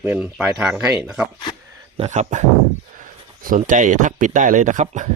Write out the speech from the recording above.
เงินปลายทางให้นะครับ สนใจทักปิดได้เลยนะครับ